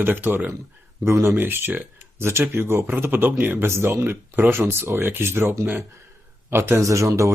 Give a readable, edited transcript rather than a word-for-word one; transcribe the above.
Redaktorem, był na mieście. Zaczepił go prawdopodobnie bezdomny, prosząc o jakieś drobne, a ten zażądał.